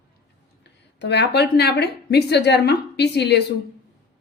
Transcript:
તો હવે આ પલ્પને આપણે મિક્સર જારમાં પીસી લેશું.